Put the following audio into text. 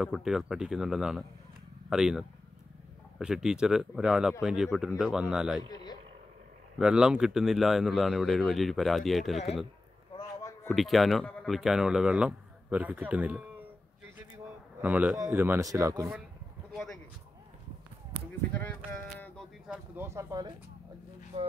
കുട്ടികൾ പഠിക്കുന്നുണ്ടെന്നാണ് അറിയുന്നത്. പക്ഷേ ടീച്ചർ ഒരാൾ അപ്പോയിൻറ്റ് ചെയ്യപ്പെട്ടിട്ടുണ്ട്, വന്നാലായി. വെള്ളം കിട്ടുന്നില്ല എന്നുള്ളതാണ് ഇവിടെ ഒരു വലിയൊരു പരാതിയായിട്ട് നിൽക്കുന്നത്. കുടിക്കാനോ കുളിക്കാനോ ഉള്ള വെള്ളം ഇവർക്ക് കിട്ടുന്നില്ല. നമ്മൾ ഇത് മനസ്സിലാക്കുന്നു. 2-3 साल, 2 साल पहले।